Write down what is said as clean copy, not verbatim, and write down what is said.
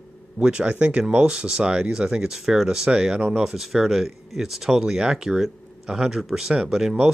Which I think in most societies, I think it's fair to say, I don't know if it's fair to, it's totally accurate, 100%, but in most